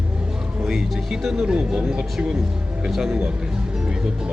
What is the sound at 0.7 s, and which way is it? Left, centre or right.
Speech, centre.